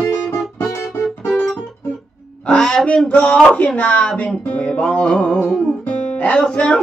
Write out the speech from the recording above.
I've been talking, I've been crippled ever since.